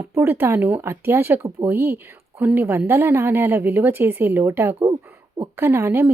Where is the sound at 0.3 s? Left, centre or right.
Right.